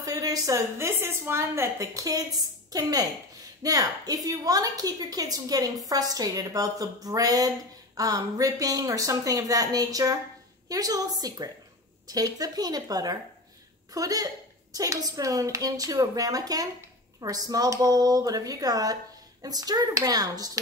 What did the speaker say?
Fooders, so this is one that the kids can make. Now, if you want to keep your kids from getting frustrated about the bread ripping or something of that nature, here's a little secret. Take the peanut butter, put it tablespoon into a ramekin or a small bowl, whatever you got, and stir it around just a